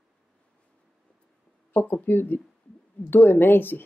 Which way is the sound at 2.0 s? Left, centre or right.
Left.